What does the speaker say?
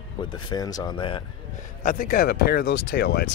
With the fins on that. I think I have a pair of those taillights.